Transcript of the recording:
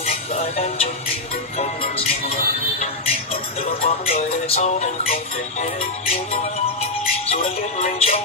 Lại em trong khi mình sau tựa qua lời sau em không thể hết, dù em biết mình trong.